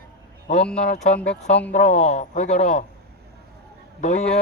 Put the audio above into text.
엄난에 처한 백성들아, 회개하라. 너희의.